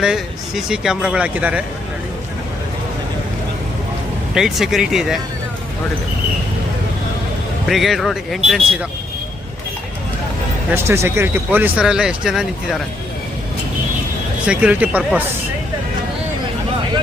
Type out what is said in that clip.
CC ಕ್ಯಾಮ್ರಾಗಳು ಹಾಕಿದ್ದಾರೆ. Tight security ಇದೆ ನೋಡಿ. Brigade road entrance ಇದು. ಎಷ್ಟು ಸೆಕ್ಯೂರಿಟಿ, ಪೊಲೀಸರೆಲ್ಲ ಎಷ್ಟು ಜನ ನಿಂತಿದ್ದಾರೆ ಸೆಕ್ಯೂರಿಟಿ ಪರ್ಪಸ್.